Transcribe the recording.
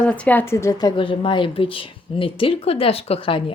Załatwiати, dlatego że ma być nie tylko deszcz, kochani,